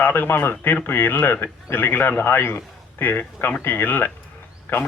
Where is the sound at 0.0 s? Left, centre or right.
Left.